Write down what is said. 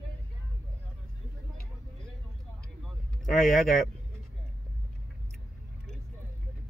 All right, yeah, I got it.